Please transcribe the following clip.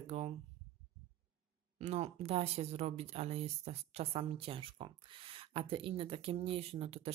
No, da się zrobić, ale jest czasami ciężko. A te inne, takie mniejsze, no to też.